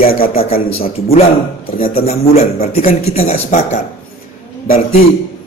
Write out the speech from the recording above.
Dia katakan 1 bulan, ternyata 6 bulan. Berarti kan kita nggak sepakat. Berarti